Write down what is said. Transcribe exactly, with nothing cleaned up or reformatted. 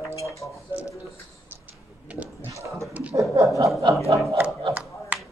I'll set this.